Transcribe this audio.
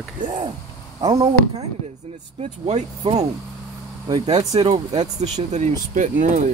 Yeah. I don't know what kind it is, and it spits white foam. Like, that's it over. That's the shit that he was spitting earlier.